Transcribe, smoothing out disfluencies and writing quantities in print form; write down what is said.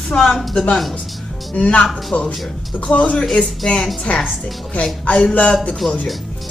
From the bundles, not the closure. The closure is fantastic, okay? I love the closure.